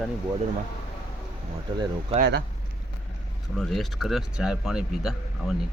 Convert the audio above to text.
બોર્ડરમાં હોટલે રોકાયા હતા, થોડો રેસ્ટ કર્યો, ચાય પાણી પીધા. હવે.